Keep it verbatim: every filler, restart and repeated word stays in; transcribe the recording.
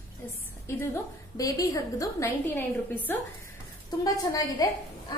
S, ಇದು baby ಹಗ್ದು ninety nine rupees, ತುಂಬಾ ಚೆನ್ನಾಗಿದೆ.